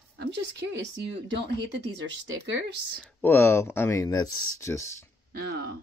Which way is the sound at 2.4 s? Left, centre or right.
Right.